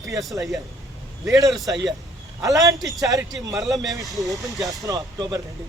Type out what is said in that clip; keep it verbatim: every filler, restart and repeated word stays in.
ఐపీఎస్లు అయ్యారు, లీడర్స్ అయ్యారు. అలాంటి చారిటీ మరలా మేము ఇప్పుడు ఓపెన్ చేస్తున్నాం అక్టోబర్ రెండు.